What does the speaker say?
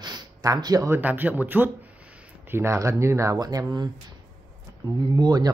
8 triệu, hơn 8 triệu một chút. Thì là gần như là bọn em mua nhập.